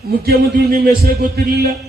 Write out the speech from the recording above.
ಮುಖ್ಯಮಂತ್ರಿಗಳು ನಿಮ್ಮ ಹೆಸರೇ ಗೊತ್ತಿರಲಿಲ್ಲ.